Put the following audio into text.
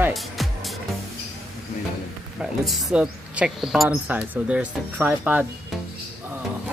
Alright, let's check the bottom side. So there's the tripod.